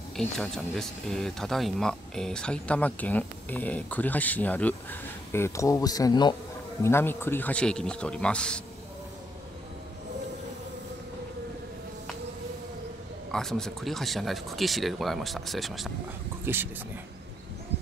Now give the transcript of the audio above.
ちゃんちゃんです。ただいま、埼玉県、栗橋市にある、東武線の南栗橋駅に来ております。あ、すみません、栗橋じゃないです。久喜市でございました。失礼しました。久喜市ですね。